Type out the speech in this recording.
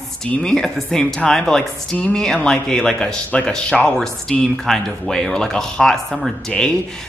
Steamy at the same time, but like steamy in like a shower steam kind of way, or like a hot summer day.